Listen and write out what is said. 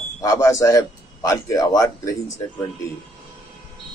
Babasaheb Phalke award గ్రహించినటువంటి.